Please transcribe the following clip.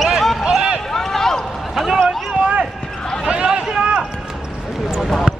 陳咗落去先喂，陳咗落去先啊！